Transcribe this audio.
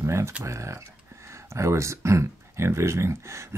Meant by that. I was envisioning